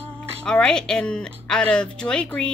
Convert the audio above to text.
Alright, and out of Joy Green